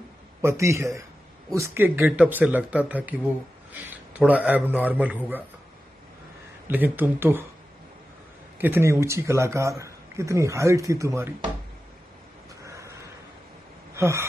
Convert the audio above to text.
पति है उसके गेटअप से लगता था कि वो थोड़ा एबनॉर्मल होगा, लेकिन तुम तो कितनी ऊंची कलाकार, कितनी हाइट थी तुम्हारी। हाँ।